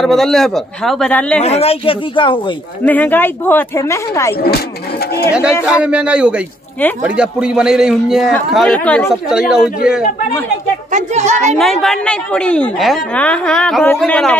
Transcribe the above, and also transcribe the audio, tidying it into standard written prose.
बदलने हैं पर? हाँ, बदल रहे हैं। महंगाई कैसी का हो गई? महंगाई बहुत है, महंगाई। महंगाई क्या में महंगाई हो गई? हैं? बढ़िया पूरी बनाई रही हुई है, खावे पिए सब चल रहा हुई है। नहीं बन नहीं पूरी। हैं? हाँ, बहुत महंगाई।